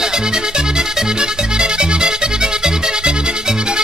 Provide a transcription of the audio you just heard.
(no speech)